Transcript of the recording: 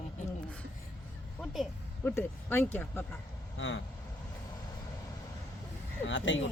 விட்டு. விட்டு வாங்கிக்கோ பாப்பா. ஆ, அத்தைக்கு.